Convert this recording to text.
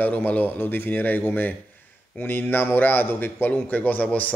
Roma lo definirei come un innamorato che qualunque cosa possa